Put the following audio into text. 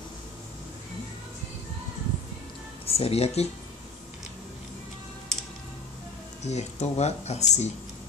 Sería aquí. Y esto va así.